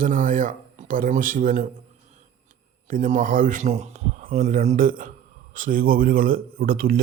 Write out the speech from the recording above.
പരമശിവന് പിന്നെ മഹാവിഷ്ണു, അങ്ങനെ രണ്ട് ശ്രീകോവിലുകൾ ഇവിടെ തുല്യ.